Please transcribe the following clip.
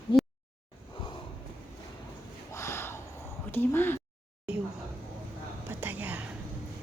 นี่ ว้าว ดีมาก อยู่ พัทยา